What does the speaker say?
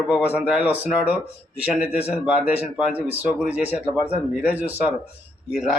వసంతరాయలు వస్తున్నాడు. దిశానిర్దేశం భారతదేశాన్ని పాలించి విశ్వగురు చేసి ఎట్లా పడతారు మీరే చూస్తారు. ఈ.